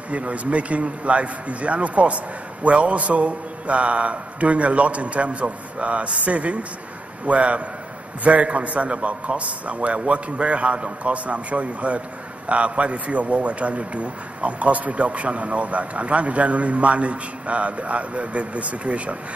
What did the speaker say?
is making life easier. And of course, we're also doing a lot in terms of savings. We're very concerned about costs, and we're working very hard on costs, and I'm sure you heard quite a few of what we're trying to do on cost reduction and all that, and trying to generally manage the situation.